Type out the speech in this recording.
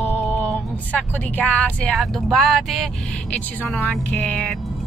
Un sacco di case addobbate e ci sono anche